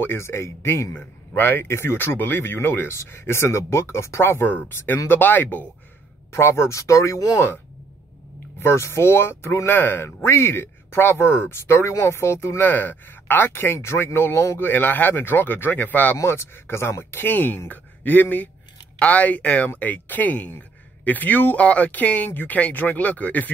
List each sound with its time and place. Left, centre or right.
0.0 s speech: left
0.9 s speech: left
8.5 s speech: left; by 23.5 s centre